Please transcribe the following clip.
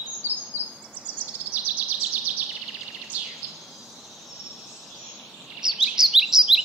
(no speech)